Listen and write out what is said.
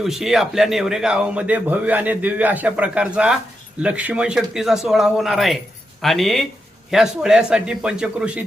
दिवशी आपल्या नेवरे गावामध्ये भव्य आणि दिव्य अशा प्रकारचा लक्ष्मण शक्तीचा सोहळा होणार आहे आणि ह्या सोहळ्यासाठी पंचक्रोशी.